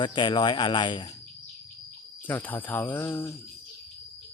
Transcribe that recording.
แต่รอยอะไร เจ้าเทาๆเอ้ย